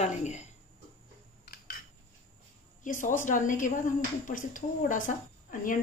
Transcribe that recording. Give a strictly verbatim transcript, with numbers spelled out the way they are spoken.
डालेंगे। ये सॉस डालने के बाद हम ऊपर से थोड़ा सा अनियन।